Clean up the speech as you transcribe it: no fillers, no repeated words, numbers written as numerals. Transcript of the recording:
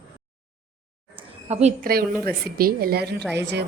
അപ്പോൾ ഇത്രയേ ഉള്ളൂ റെസിപ്പി. എല്ലാവരും ട്രൈ ചെയ്ത്.